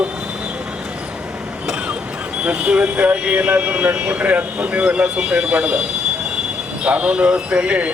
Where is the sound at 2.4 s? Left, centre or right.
Right.